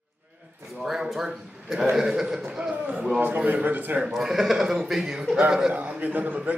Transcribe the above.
It's ground turkey. Hey, it's gonna be a vegetarian barbecue. Vegan. Right, I'm getting nothing but.